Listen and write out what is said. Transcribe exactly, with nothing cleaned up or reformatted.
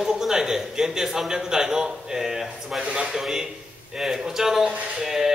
国内で限定さんびゃくだいの、えー、発売となっており、えー、こちらの、えー